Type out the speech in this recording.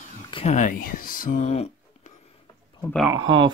Okay, so about half